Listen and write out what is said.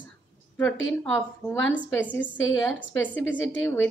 Protein of one species share specificity with.